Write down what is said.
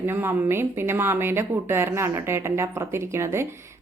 അമ്മയും പിന്നെ മാമേന്റെ കൂട്ടുകാരനാണ് കേട്ടോ ഏട്ടന്റെ അപ്പുറത്തിരിക്കണത്.